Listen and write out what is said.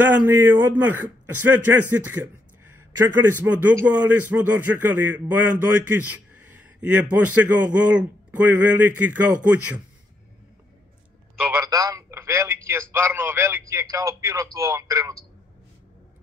Dan i odmah sve čestitke. Čekali smo dugo, ali smo dočekali. Bojan Dojkić je postigao gol koji je veliki kao kuća. Dobar dan, veliki je, stvarno veliki je kao Pirot u ovom trenutku.